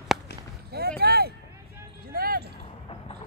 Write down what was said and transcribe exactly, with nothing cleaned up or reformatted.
Junaid.